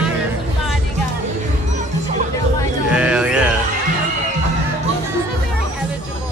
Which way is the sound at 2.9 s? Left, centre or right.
Centre.